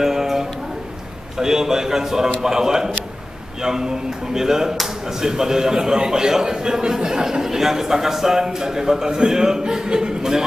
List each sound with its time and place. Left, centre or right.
0.0 s a sound: centre
1.4 s a man's voice: centre
9.6 s a man's voice: right